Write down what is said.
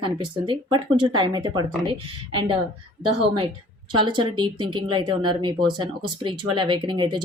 కనిపిస్తుంది. బట్ కొంచెం టైం అయితే పడుతుంది. And the hermit, చాలా చాలా డీప్ థింకింగ్లో అయితే ఉన్నారు మీ పర్సన్. ఒక స్పిరిచువల్ అవేకనింగ్ అయితే.